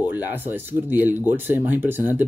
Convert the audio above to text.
Golazo de Surdi, el gol se ve más impresionante.